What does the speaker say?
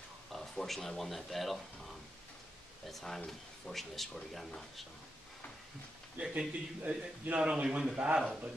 Fortunately, I won that battle that time, and fortunately I scored again though. So. Yeah, can you not only win the battle, but